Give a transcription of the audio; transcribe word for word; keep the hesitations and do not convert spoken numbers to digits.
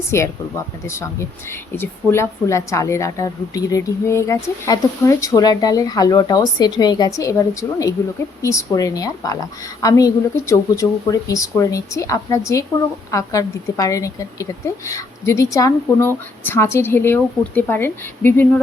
Share করব আপনাদের সঙ্গে। এই যে ফোলা ফোলা চালের আটার রুটি রেডি হয়ে গেছে। এতক্ষণে ছোলার ডালের হালুয়াটাও সেট হয়ে গেছে। এবারে চলুন এগুলোকে পিস করে নেওয়ার পালা। আমি এগুলোকে চৌকো চৌকো করে পিস করে নিচ্ছি। আপনার যে কোনো আকার দিতে পারেন এখানে, এটাতে যদি চান কোনো ছাঁচে ঢেলেও করতে পারেন। বিভিন্ন।